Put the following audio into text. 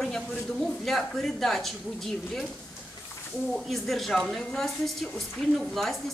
Передумов для передачі будівлі із державної власності у спільну власність.